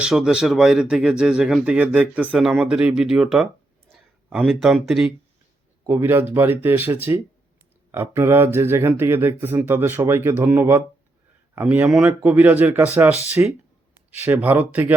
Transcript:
দেশ ও দেশের বাইরে থেকে যে যেখান থেকে দেখতেছেন আমাদের এই ভিডিওটা, আমি তান্ত্রিক কবিরাজ বাড়িতে এসেছি। আপনারা যে যেখান থেকে দেখতেছেন তাদের সবাইকে ধন্যবাদ। আমি এমন এক কবিরাজের কাছে আসছি, সে ভারত থেকে।